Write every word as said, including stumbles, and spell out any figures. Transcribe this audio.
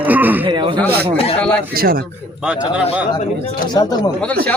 ಬಾ ಚಂದ್ರ ಬಾ. ಮೊದಲು.